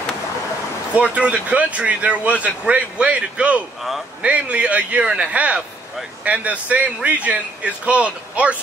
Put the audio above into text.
For through the country there was a great way to go, namely a year and a half. Right. And the same region is called.